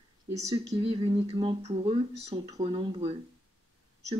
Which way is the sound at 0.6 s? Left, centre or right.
Centre.